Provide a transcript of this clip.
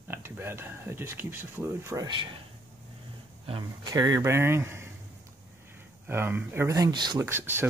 Not too bad. It just keeps the fluid fresh. Carrier bearing. Everything just looks so